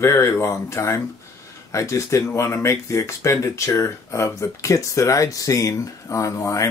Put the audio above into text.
Very long time. I just didn't want to make the expenditure of the kits that I'd seen online.